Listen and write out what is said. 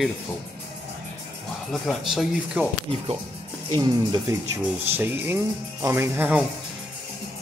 Beautiful. Wow, look at that. So you've got individual seating. I mean, how